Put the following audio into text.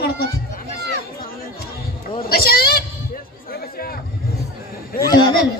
ಮಾಡ್ಕೋತ. ಬಶಾ.